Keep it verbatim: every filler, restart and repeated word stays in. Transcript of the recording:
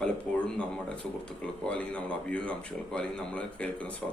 പലപ്പോഴും നമ്മുടെ സുഹൃത്തുക്കൾക്കോ അല്ലെങ്കിൽ നമ്മുടെ അഭ്യുദയകാംക്ഷികൾക്കോ അല്ലെങ്കിൽ നമ്മളെ കേൾക്കുന്ന.